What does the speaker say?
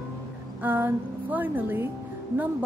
And finally, number.